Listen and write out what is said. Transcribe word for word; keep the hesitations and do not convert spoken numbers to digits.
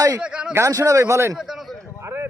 ভাই গান শোনাবে, বলেন।